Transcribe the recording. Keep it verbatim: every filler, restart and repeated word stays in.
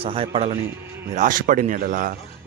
సహాయపడాలని మీరు ఆశపడిన యెడల.